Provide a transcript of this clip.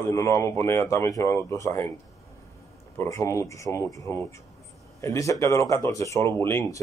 Y no nos vamos a poner a estar mencionando a toda esa gente. Pero son muchos, son muchos, son muchos. Él dice que de los 14 solo Bulín se